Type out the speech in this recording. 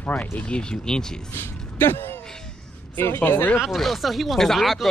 Front, it gives you inches. So For real, for real. So he wants It's an optical.